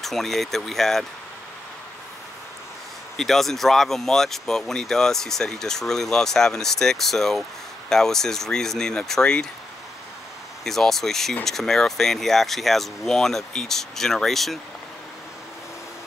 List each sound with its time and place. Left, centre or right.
0.0 s speech: centre
3.2 s speech: centre
10.6 s speech: centre